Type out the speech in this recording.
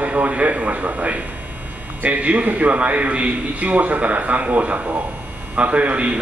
表示でお待ちください。自由席は前より1号車から3号車と、後より。